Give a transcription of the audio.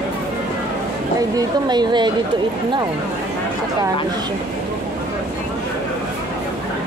Ay, dito may ready to eat now. Sa Spanish.